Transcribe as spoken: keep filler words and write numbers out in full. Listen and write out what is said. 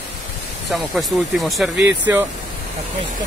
Facciamo quest'ultimo servizio. A questo.